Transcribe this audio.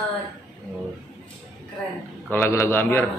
Keren. Kalau lagu-lagu Ambyar?